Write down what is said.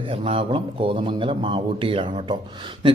എറണാകുളം കോതമംഗലം മാവൂട്ടിയിലാണ് കേട്ടോ.